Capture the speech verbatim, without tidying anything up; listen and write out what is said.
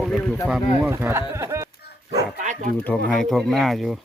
อยู่ฟาร์มงัวครับ ครับอยู่ทองไห้ทองหน้าอยู่